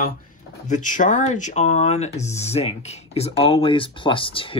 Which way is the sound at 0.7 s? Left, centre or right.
Left.